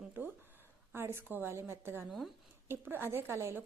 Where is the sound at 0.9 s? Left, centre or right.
Right.